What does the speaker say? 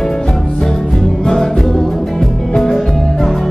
J'accepte tout.